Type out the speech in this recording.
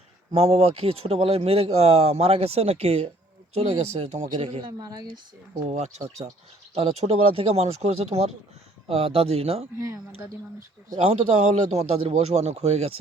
মা বাবা কি ছোটবেলায় মারা গেছে নাকি চলে গেছে তোমাকে রেখে? ছোটবেলায় মারা গেছে। ও আচ্ছা আচ্ছা, তাহলে ছোটবেলা থেকে মানুষ করেছে তোমার দাদি না? হ্যাঁ, আমার দাদি মানুষ করছে। এখন তো তাহলে তোমার দাদির বয়স অনেক হয়ে গেছে।